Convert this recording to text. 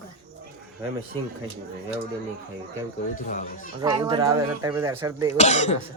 ભાઈ, મેં સિંગ ખાઈશું, રેવડી નહીં ખાઈ, કેમ કે ઉધરા આવે છે. જો ઉધરા આવે છે અત્યારે બધા શરદી ઉધરા.